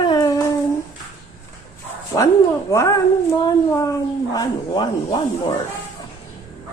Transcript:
One more, one, one, one, one, one, one more.